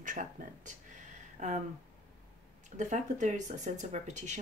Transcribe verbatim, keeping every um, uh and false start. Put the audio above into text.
Entrapment. Um, the fact that there is a sense of repetition.